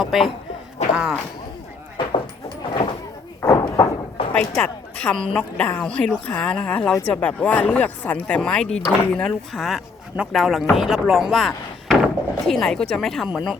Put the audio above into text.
ไปจัดทำน็อกดาวน์ให้ลูกค้านะคะ เราจะแบบว่าเลือกสรรแต่ไม้ดีๆนะลูกค้าน็อกดาวน์หลังนี้รับรองว่า ที่ไหนก็จะไม่ทำเหมือน